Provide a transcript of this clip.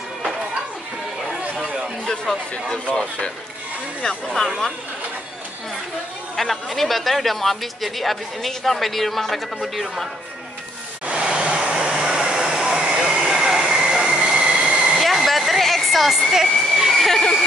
Ginger sauce. Ginger sauce ya. Ini aku salmon. Enak. Ini baterai udah mau habis, jadi habis ini kita sampai di rumah, sampai ketemu di rumah. Ya, baterai exhausted.